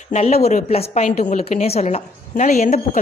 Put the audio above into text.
நல்ல ஒரு plus point உங்களுக்குன்னே சொல்லலாம். அதனால் எந்த பூக்கள்